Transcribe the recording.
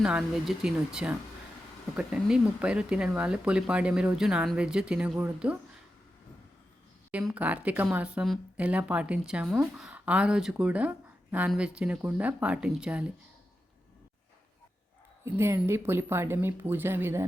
Non veg తినొచ్చా? ఒకటండి, 30 రోజు తినని వాళ్ళు పులిపాడ్యమి రోజు నాన్ వెజ్ తినకూడదు. కార్తీక మాసం ఎలా పాటించామో ఆ రోజు కూడా నాన్ వెజ్ తినకుండా పాటించాలి. ఇదే అండి పులిపాడ్యమి పూజా విధానం.